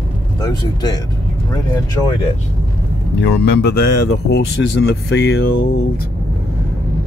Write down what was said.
Those who did really enjoyed it. You remember there the horses in the field.